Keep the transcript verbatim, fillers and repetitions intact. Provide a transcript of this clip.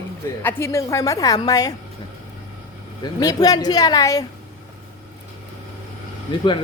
อาทิตย์หนึ่งค่อยมาถามไหม มีเพื่อนชื่ออะไร มีเพื่อน